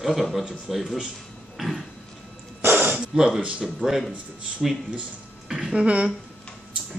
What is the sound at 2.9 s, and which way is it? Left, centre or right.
Gasp, centre.